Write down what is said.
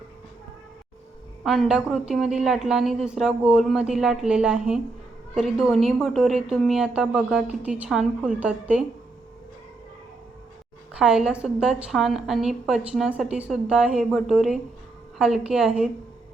अंडाकृतीमध्ये लाटला आणि दुसरा गोलमध्ये लाटलेला आहे. तरी दोन्ही भटुरे तुम्ही आता बघा किती छान फुलतात ते. खायलासुद्धा छान आणि पचनासाठी सुद्धा हे भटुरे हलके आहेत.